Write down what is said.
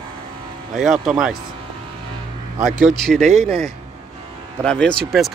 Aí, ó, Tomás. Aqui eu tirei, né? Pra ver se o pescador.